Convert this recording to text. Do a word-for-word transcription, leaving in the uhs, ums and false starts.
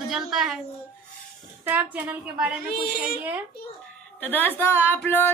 जलता है। तो आप चैनल के बारे में कुछ कहिए। तो दोस्तों आप लोग।